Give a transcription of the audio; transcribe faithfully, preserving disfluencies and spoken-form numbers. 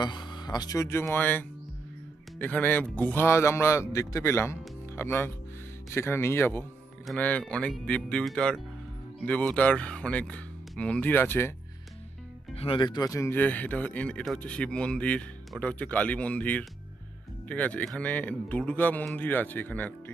আশ্চর্যময় এখানে গুহা আমরা দেখতে পেলাম, আপনার সেখানে নিয়ে যাব। এখানে অনেক দেবদেবতার দেবতার অনেক মন্দির আছে। আপনারা দেখতে পাচ্ছেন যে এটা এটা হচ্ছে শিব মন্দির, ওটা হচ্ছে কালী মন্দির, ঠিক আছে। এখানে দুর্গা মন্দির আছে এখানে একটি।